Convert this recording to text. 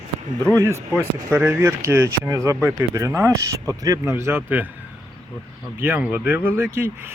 Другий спосіб перевірки, чи не забитий дренаж: потрібно взяти об'єм води великий.